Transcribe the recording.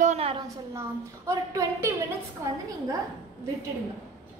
நேரம் சொல்லலாம், ஒரு 20 மினிட்ஸ்க்கு வந்து நீங்கள் விட்டுடுங்க.